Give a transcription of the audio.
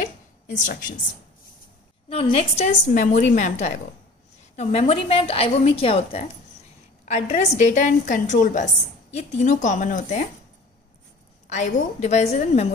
Instructions. Now next is memory mapped IO. Now memory mapped IO में क्या होता है, address, data and control bus, ये तीनों कॉमन होते हैं IO devices and memory.